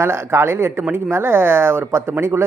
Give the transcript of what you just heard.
காலையில் 8 மணிக்கு மேலே ஒரு 10 மணிக்குள்ளே.